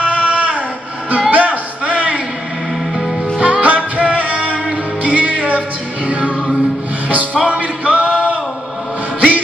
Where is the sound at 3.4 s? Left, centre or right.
Right.